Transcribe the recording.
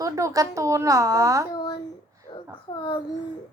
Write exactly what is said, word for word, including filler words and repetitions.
ดูการ์ตูนเหรอ การ์ตูนของ